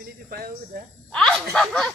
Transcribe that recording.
We need to firewood, huh?